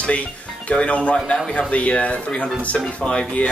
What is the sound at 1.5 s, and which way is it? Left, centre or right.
A man's voice, left.